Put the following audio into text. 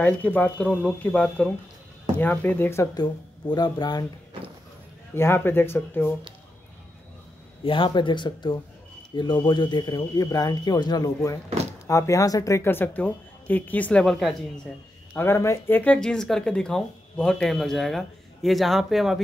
Style की बात करूँ, लुक की बात करूँ, यहाँ पे देख सकते हो पूरा ब्रांड, यहाँ पे देख सकते हो, यहाँ पे देख सकते हो, ये लोगो जो देख रहे हो ये ब्रांड के ओरिजिनल लोगो है। आप यहाँ से ट्रैक कर सकते हो कि किस लेवल का जीन्स है। अगर मैं एक एक जीन्स करके दिखाऊं बहुत टाइम लग जाएगा। ये जहाँ पे हम अभी।